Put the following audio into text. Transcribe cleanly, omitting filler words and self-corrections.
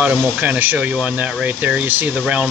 Bottom will kind of show you on that right there. You see the round